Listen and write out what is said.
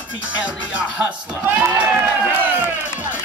T-L-E-R Hustler.